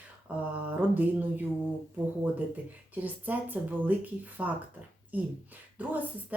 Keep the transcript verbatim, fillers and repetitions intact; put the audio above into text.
родиною погодити. Через це це великий фактор. І друга система.